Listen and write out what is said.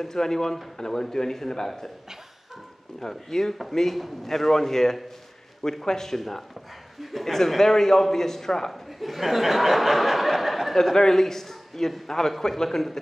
To anyone, and I won't do anything about it. No, you, me, everyone here would question that. It's a very obvious trap. At the very least, you'd have a quick look under the